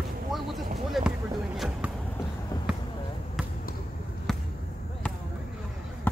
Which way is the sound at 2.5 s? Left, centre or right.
Centre.